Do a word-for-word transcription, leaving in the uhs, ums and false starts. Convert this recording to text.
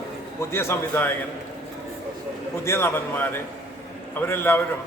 പുതിയ സംവിധായകൻ, പുതിയ നടന്മാർ, അവരെല്ലാവരും.